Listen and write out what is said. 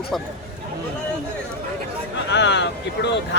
ఇప్పుడు.